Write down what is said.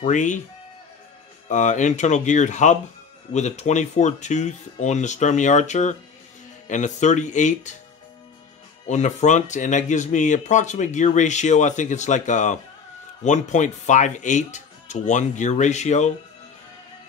Free internal geared hub with a 24 tooth on the Sturmey Archer and a 38 on the front, and that gives me approximate gear ratio. I think it's like a 1.58 to 1 gear ratio.